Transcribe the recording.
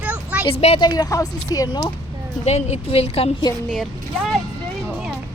It's better your house is here, no? Then it will come here near. Yeah, it's very near.